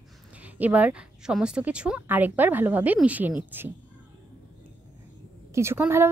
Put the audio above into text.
এবার সমস্ত কিছু আরেকবার ভালোভাবে মিশিয়ে নিচ্ছি। কিছুক্ষণ ভালোভাবে।